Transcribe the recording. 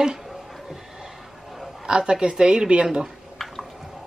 Hasta que esté hirviendo.